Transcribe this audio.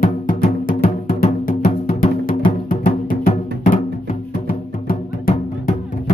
(no speech)